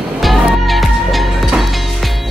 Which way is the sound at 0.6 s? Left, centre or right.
Centre.